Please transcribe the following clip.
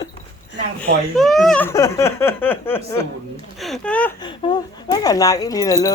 นั่งคอย ศูนย์ ไม่กันหนักอีหลีเลย